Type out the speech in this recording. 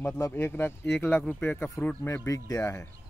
मतलब 1 लाख रुपए का फ्रूट में बिक गया है।